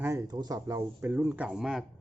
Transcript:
ให้โทรศัพท์เราเป็นรุ่นเก่ามาก